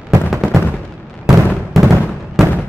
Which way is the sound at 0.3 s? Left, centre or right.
Centre.